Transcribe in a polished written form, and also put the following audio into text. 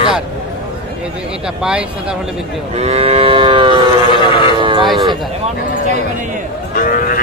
এই যে এটা 22,000 হলে বিক্রি হবে, 22,000।